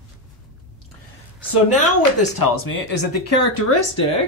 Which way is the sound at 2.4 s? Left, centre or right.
Left.